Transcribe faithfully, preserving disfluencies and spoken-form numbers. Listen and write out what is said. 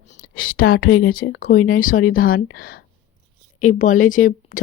Start হয়ে গেছে, খই নয় সরি ধান। এই বলে যে।